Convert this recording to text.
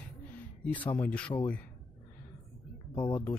И самый дешевый поводочек.